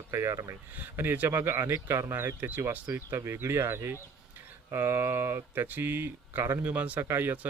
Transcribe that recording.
तयार नाही. आणि याच्यामागं अनेक कारणं आहेत, त्याची वास्तविकता वेगळी आहे. त्याची कारणमीमांसा काय याचा.